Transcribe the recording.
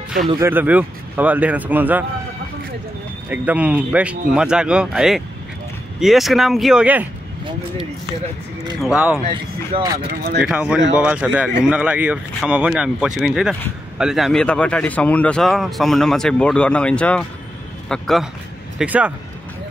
Look at the view, तपाईँहरूले देख्न सक्नुहुन्छ, एकदम बेस्ट मजाको है। यसको नाम के हो के? वाउ, यो ठाउँ पनि बवाल छ त यार घुम्नको लागि। यो ठाउँमा पनि हामी पछि गइन्छ है त। अहिले चाहिँ हामी यता पछाडि समुद्र छ, समुद्रमा चाहिँ बोट गर्न गइन्छ टक्क, ठिक छ।